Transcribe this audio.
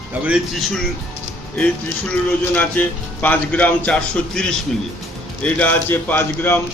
তারপরে এই ত্রিশূলের ওজন আছে 5 গ্রাম 430 মিলি। এটা আছে 5 গ্রাম।